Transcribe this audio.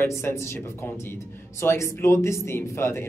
Censorship of Candide, so I explored this theme further.